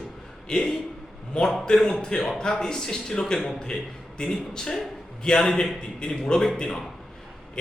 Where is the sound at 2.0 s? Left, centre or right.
Centre.